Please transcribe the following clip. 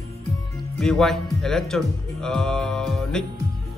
BY Electronic.